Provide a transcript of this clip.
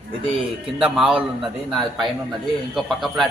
ఇది కింద మా వాళ్ళు ఉన్నది, నా పైన ఉన్నది. ఇంకో పక్క ఫ్లాట్.